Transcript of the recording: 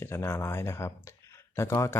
จตนาร้ายนะครับ แล้วก็